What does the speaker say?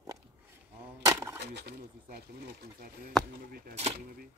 200 تومن و 300 تومن و 500 تومن، اینو بی، تشویقی بی.